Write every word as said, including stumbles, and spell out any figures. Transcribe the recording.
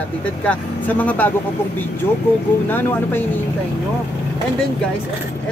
Updated ka sa mga bago ko pong video. Go, go na, no? Ano pa hinihintay nyo? And then guys,